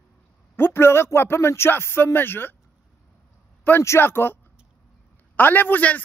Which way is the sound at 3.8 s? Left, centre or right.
Left.